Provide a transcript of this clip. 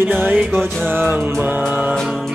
ไหนก็ช่างมัน